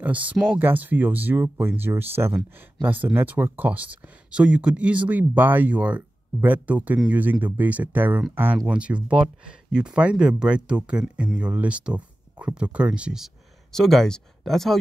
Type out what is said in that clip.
A small gas fee of 0.07. That's the network cost. So you could easily buy your Bread token using the base Ethereum, and once you've bought, you'd find the Bread token in your list of cryptocurrencies. So guys, that's how